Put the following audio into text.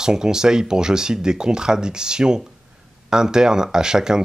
Son conseil pour, je cite, des contradictions internes à chacun de